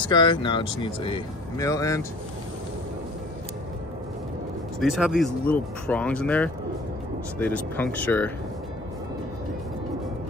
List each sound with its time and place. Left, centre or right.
0.0 s speech: centre
4.7 s speech: centre